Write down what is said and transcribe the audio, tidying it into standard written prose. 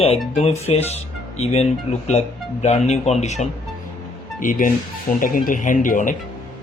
একদমই fresh, even look like brand new condition. Even ফোনটা কিন্তু হ্যান্ডি অনেক।